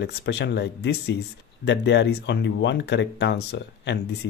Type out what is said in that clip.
Expression like this is that there is only one correct answer, and this